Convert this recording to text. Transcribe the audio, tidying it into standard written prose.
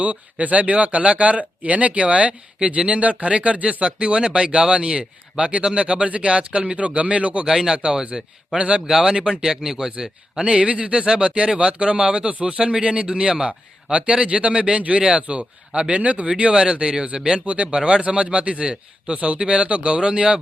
કે સાહેબ, એવા કલાકાર એને કહેવાય કે જેની અંદર ખરેખર જે શક્તિ હોય ને ભાઈ ગાવાની એ. બાકી તમને ખબર છે કે આજકાલ મિત્રો ગમે લોકો ગાઈ નાખતા હોય છે, પણ સાહેબ, ગાવાની પણ ટેકનિક હોય છે. અને એવી જ રીતે સાહેબ, અત્યારે વાત કરવામાં આવે તો સોશિયલ મીડિયાની દુનિયામાં અત્યારે જે તમે બેન જોઈ રહ્યા છો, આ બેનનો એક વિડીયો વાયરલ થઈ રહ્યો છે. બેન પોતે ભરવાડ સમાજમાંથી છે. તો સૌથી પહેલાં તો ગૌરવની આ